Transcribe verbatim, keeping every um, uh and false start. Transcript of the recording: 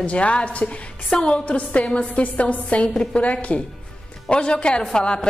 De arte, que são outros temas que estão sempre por aqui. Hoje eu quero falar para